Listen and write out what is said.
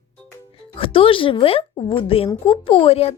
Хто живе у будинку поряд?